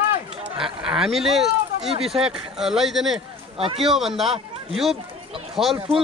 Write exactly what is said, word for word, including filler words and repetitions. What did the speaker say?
हामीले यी विषयलाई चाहिँ के हो भन्दा यो फलफुल।